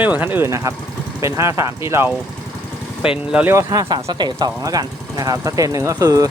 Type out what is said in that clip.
ไม่เหมือนคันอื่นนะครับ เป็น 53 ที่เราเรียกว่า 53 stage 2แล้วกันนะครับ stage 1ก็คือ